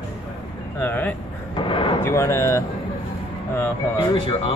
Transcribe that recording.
All right. Do you want to? Hold on. Here's your.